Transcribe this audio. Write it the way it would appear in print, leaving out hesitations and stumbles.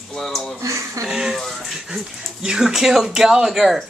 Blood all over the floor. You killed Gallagher.